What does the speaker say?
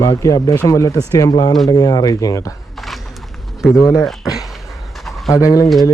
ബാക്കി അപ്ഡേഷൻ വല്ല ടെസ്റ്റ് ചെയ്യാൻ പ്ലാൻ ഉണ്ടെങ്കിൽ ഞാൻ അറിയിക്കാം കേട്ടോ. അപ്പോൾ ഇതുപോലെ ആരെങ്കിലും.